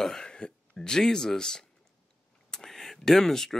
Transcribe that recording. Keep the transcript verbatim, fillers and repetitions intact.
Uh, Jesus demonstrated.